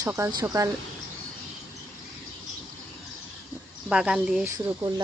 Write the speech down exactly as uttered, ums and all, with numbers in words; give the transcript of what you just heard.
সকাল সকাল বাগান দিয়ে শুরু করলাম।